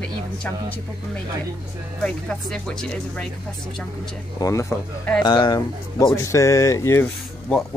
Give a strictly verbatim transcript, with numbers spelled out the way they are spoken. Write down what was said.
Even the championship up and make it very competitive, which it is a very competitive championship. Wonderful. Uh, um, what would you say you've what?